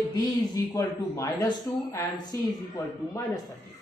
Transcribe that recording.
B is equal to -2 and C is equal to -13.